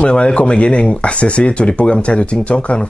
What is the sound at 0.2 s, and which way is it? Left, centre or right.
Speech, left.